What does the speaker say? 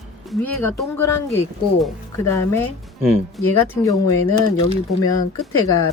위에가 동그란 게 있고 그 다음에 얘 같은 경우에는 여기 보면 끝에가